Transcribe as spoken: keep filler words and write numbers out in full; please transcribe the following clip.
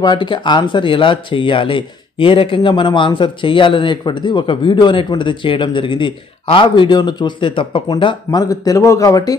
వాటికి ఆన్సర్ ఎలా చేయాలి, ఏ రకంగా మనం ఆన్సర్ చేయాలనేటువంటిది ఒక వీడియో అనేటువంటిది చేయడం జరిగింది. ఆ వీడియోను చూస్తే తప్పకుండా మనకు తెలియవు కాబట్టి.